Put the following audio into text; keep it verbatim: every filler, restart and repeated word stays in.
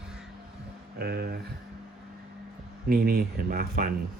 เออ นี่นี่เห็นปะฟัน